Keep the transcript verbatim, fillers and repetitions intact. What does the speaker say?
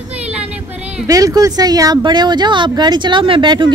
बिल्कुल सही है, आप बड़े हो जाओ, आप गाड़ी चलाओ, मैं बैठूंगी।